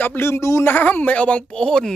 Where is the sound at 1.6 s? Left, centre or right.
Centre.